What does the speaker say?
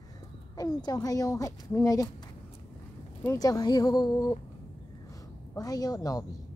はい、みみちゃんおはよう。はい、みみおいで。みみちゃんおはよう。おはよう、のび。